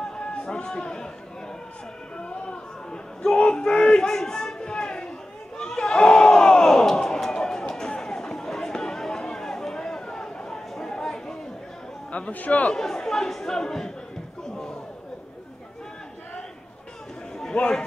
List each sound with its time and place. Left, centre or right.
0.0 s a sound: centre
2.1 s a sound: left
5.6 s crowd: centre
12.1 s a man's voice: left
12.7 s speech: centre
14.5 s chatter: centre
17.5 s a man's voice: centre